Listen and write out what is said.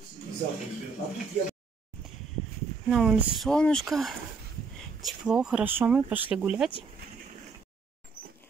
На улице солнышко, тепло, хорошо, мы пошли гулять.